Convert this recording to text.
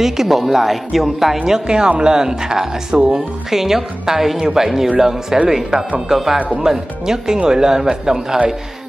Siết cái bụng lại, dùng tay nhấc cái hông lên, thả xuống. Khi nhấc tay như vậy nhiều lần sẽ luyện tập phần cơ vai của mình, nhấc cái người lên và đồng thời.